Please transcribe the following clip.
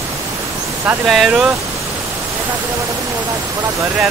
साथीभाइहरू, यतातिरबाट पनि एउटा खोला झरिरहेको।